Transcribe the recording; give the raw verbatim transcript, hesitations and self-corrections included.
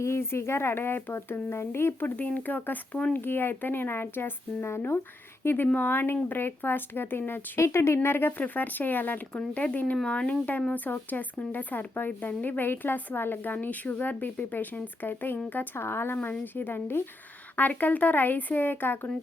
ఈజీగా రెడీ అయిపోతుందండి. ఇప్పుడు దీనికి ఒక స్పూన్ గీ అయితే నేను యాడ్ చేస్తున్నాను. ఇది మార్నింగ్ బ్రేక్ఫాస్ట్గా తినచ్చు. నైట్ డిన్నర్గా ప్రిఫర్ చేయాలనుకుంటే దీన్ని morning time soak చేసుకుంటే సరిపోయిద్దండి. వెయిట్ లాస్ వాళ్ళకి కానీ షుగర్ బీపీ పేషెంట్స్కి అయితే ఇంకా చాలా మంచిదండి. అరికలతో రైసే కాకుండా.